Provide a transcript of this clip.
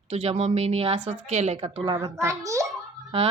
तुझ्या मम्मीने असंच केलंय का तुला म्हणतात. हा.